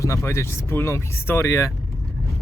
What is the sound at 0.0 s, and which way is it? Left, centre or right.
Speech, left.